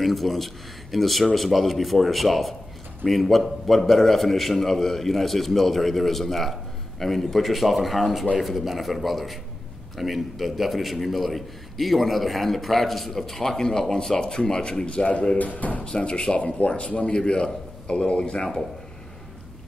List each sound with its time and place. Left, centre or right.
0.0 s a man's voice: centre; by 15.0 s left
15.3 s speech: left
15.8 s a man's voice: left
17.2 s a man's voice: left